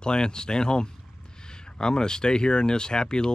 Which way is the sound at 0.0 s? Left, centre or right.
Left.